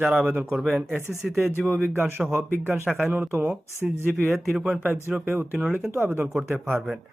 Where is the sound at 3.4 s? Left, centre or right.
Right.